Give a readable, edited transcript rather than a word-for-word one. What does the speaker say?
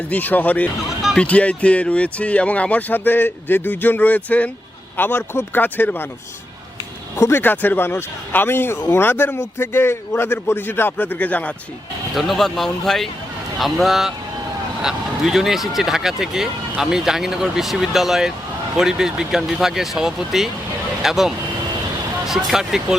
শহরে পিটিআইতে রয়েছি এবং আমার সাথে যে দুইজন রয়েছেন আমার খুব কাছের মানুষ, খুবই কাছের মানুষ। আমি ওনাদের মুখ থেকে ওনাদের পরিচয়টা আপনাদেরকে জানাচ্ছি। ধন্যবাদ মামুন ভাই। আমরা দুইজনে এসেছি ঢাকা থেকে। আমি জাহাঙ্গীরনগর বিশ্ববিদ্যালয়ের পরিবেশ বিজ্ঞান বিভাগের সভাপতি এবং শিক্ষার্থী।